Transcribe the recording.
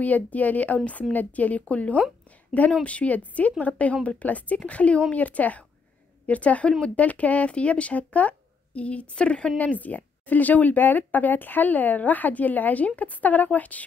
ديالي او المسمنات ديالي كلهم، ندهنهم بشوية الزيت، نغطيهم بالبلاستيك، نخليهم يرتاحوا المدة الكافيه باش هكا يتسرحوا لنا مزيان. في الجو البارد طبيعة الحال الراحة ديال العجين كتستغرق واحد.